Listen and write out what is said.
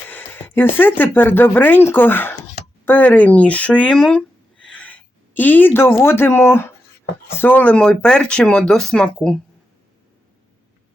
І все тепер добренько перемішуємо і доводимо, солимо і перчимо до смаку.